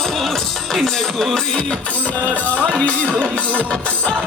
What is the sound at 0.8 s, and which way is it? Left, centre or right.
Music, centre.